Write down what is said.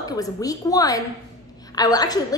It was week 1. I will actually